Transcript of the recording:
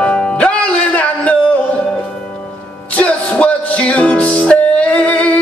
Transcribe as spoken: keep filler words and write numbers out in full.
Darling, I know just what you'd say.